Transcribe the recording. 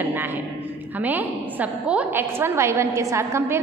करना है। हमें सबको x1 y1 के साथ कंपेयर।